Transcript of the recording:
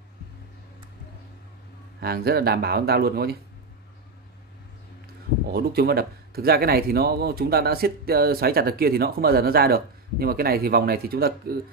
Hàng rất là đảm bảo chúng ta luôn các bác nhé. Ổ đúc chống va đập. Thực ra cái này thì nó chúng ta đã siết xoáy chặt được kia thì nó không bao giờ nó ra được. Nhưng mà cái này thì vòng này thì chúng ta